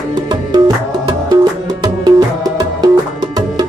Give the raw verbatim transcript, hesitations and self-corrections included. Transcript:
(no speech)